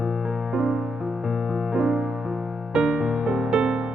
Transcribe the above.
(no speech)